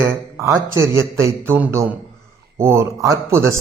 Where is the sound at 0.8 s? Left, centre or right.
Centre.